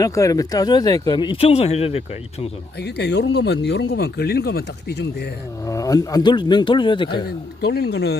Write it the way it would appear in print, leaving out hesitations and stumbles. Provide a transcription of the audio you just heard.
할까 이러면 따줘야 될까? 입청소 해줘야 될까? 입청소는. 아니, 그러니까 요런 것만 걸리는 것만 딱 떼주면 돼. 아, 안 돌려, 맹 돌려줘야 될까요? 아니, 돌리는 거는.